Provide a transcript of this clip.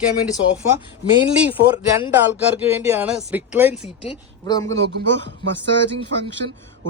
വേണ്ടി sofa, mainly four രണ്ടാൾക്കാർക്ക് വേണ്ടിയാണ് recline seat. ഇവിടെ നമുക്ക് നോക്കുമ്പോൾ മസാജിങ് ഫംഗ്ഷൻ.